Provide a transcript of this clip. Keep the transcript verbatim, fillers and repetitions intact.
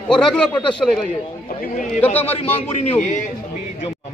और regular protest चलेगा ये जब तक हमारी मांग पूरी नहीं होगी। अभी जो।